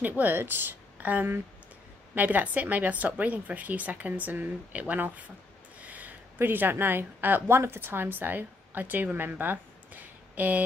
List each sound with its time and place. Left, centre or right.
0.2 s speech: right
0.9 s a woman's voice: right